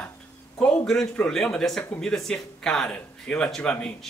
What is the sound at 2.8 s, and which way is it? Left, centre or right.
Speech, centre.